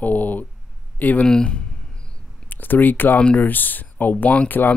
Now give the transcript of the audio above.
or even 3 kilometers or 1 kilometer.